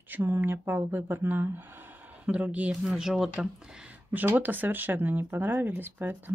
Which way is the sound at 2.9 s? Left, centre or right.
Centre.